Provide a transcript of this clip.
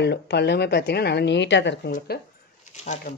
பல்லுமே பார்த்தீங்கன்னா நல்லா நீட்டாக தான் இருக்குது உங்களுக்கு. காட்டுறேன்.